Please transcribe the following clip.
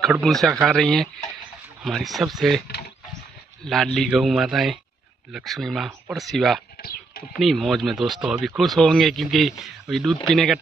खड़बूसा खा रही हैं। हमारी सबसे लाडली गौ माताएं लक्ष्मी माँ और शिवा अपनी मौज में दोस्तों अभी खुश होंगे क्योंकि अभी दूध पीने का।